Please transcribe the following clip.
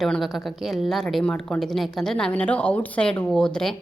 ಒಣಗಕ್ಕೆ ಎಲ್ಲ ರೆಡಿ ಮಾಡ್ಕೊಂಡಿದ್ದೀನಿ. ಯಾಕಂದರೆ ನಾವೇನಾದ್ರು ಔಟ್ಸೈಡ್ ಹೋದರೆ.